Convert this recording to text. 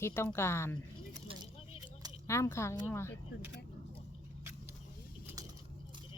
ที่ต้องการ งามคักยังวะ เฮ็ดพึ่งแค่